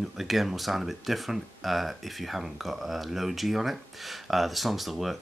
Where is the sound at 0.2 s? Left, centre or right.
Centre.